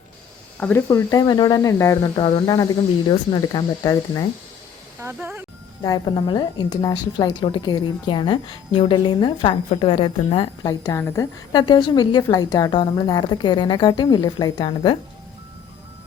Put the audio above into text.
അവർ full time എന്നോട് തന്നെ ഉണ്ടായിരുന്നു കേട്ടോ. അതുകൊണ്ടാണ് അധികം വീഡിയോസ് ഒന്നും എടുക്കാൻ പറ്റാതിരുന്നത്. ഇതായപ്പോൾ നമ്മൾ ഇന്റർനാഷണൽ ഫ്ലൈറ്റിലോട്ട് കയറിയിരിക്കുകയാണ്. ന്യൂഡൽഹിയിൽ നിന്ന് ഫ്രാങ്ക്ഫർട്ട് വരെ എത്തുന്ന ഫ്ലൈറ്റാണിത്. ഇത് അത്യാവശ്യം വലിയ ഫ്ലൈറ്റാട്ടോ. നമ്മൾ നേരത്തെ കയറിയതിനെക്കാട്ടിയും വലിയ ഫ്ലൈറ്റാണിത്.